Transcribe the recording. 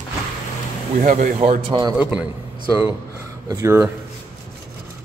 We have a hard time opening. So if you're